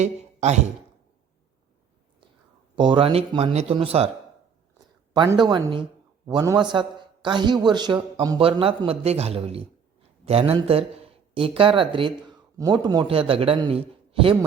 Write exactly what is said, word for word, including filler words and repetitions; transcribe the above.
आहे. पौराणिक मान्यतेनुसार पांडवांनी वनवासात काही वर्ष अंबरनाथमध्ये घालवली. त्यानंतर एका रात्रीत मोठमोठ्या दगडांनी हे.